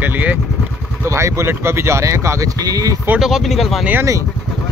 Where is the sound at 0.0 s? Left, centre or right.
Right.